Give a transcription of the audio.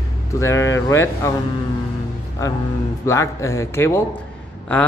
To the red and black cable.